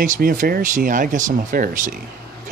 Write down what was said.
Makes me a Pharisee, I guess I'm a Pharisee.